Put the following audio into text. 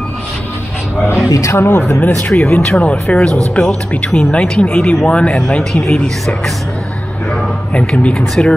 The tunnel of the Ministry of Internal Affairs was built between 1981 and 1986 and can be considered